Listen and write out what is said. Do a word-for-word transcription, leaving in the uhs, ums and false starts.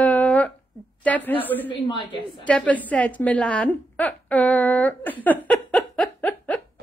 Uh, Deborah, That would have been my guess, actually. Deborah said Milan. Uh-uh.